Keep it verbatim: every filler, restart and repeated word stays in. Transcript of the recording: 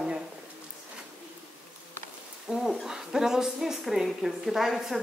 У переносні скриньки вкидаються.